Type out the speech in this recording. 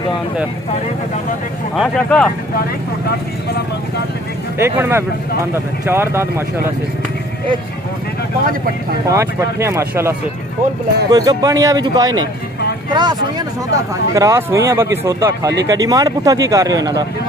दांत है। हाँ शाका, एक मिनट, मैं आंदा पे। चार दांत माशाल्लाह से। पांच पट्ठा। पांच पट्ठे हैं माशाल्लाह से। Full black. कोई गब्बा नहीं है भी चुकाई नहीं? क्रॉस हुई है, सौदा खाली। क्रॉस हुई है, बाकी सौदा खाली का। डिमांड पुट्ठा की कर रहे हो इन्हों का?